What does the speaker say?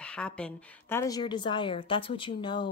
Happen. That is your desire. That's what you know.